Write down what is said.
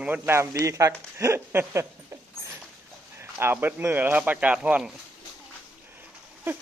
มุดน้ำดีคัก อาบเบิดมื้อแล้วครับ อากาศร้อน